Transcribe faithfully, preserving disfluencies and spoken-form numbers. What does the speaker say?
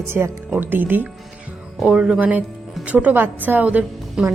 ওর দিদি, ওর মানে ছোট বাচ্চা ওদের মানে।